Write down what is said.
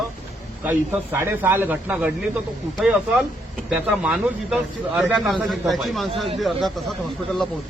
का इथं 6:30 घटना घडली तर तो कुठेही असल, त्याचा माणूस इथं अर्ध्या तासात इथं पाहिजे. त्याची माणसं अगदी अर्ध्या तासात हॉस्पिटलला पोहोचतील.